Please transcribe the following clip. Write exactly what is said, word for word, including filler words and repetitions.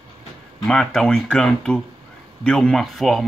Mata o Encanto deu uma forma.